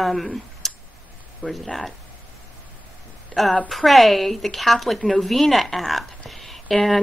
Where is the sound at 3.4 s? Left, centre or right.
Centre.